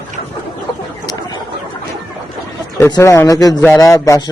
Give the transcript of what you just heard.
এছাড়া অনেকে যারা বাসার